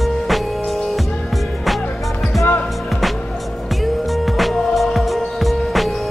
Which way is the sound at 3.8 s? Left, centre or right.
Centre.